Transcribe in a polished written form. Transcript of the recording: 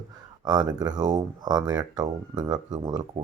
ആ അനുഗ്രഹവും ആ നേട്ടവും നിങ്ങൾക്ക് മുതൽക്കൂട്ടാണ്.